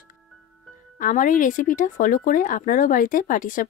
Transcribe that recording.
আমার এই রেসিপিটা ফলো করে আপনারাও বাড়িতে পাটিসাপটা।